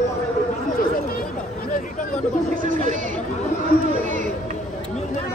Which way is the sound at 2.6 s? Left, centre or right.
Right.